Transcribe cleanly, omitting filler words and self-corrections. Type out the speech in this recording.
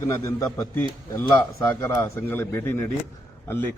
ತಾಲೂಕಿನಾದ್ಯಂತ ಪ್ರತಿ ಎಲ್ಲ ಸಹಕಾರ ಸಂಘಗಳಿಗೆ ಭೇಟಿ ನೀಡಿ ಅಲ್ಲಿ.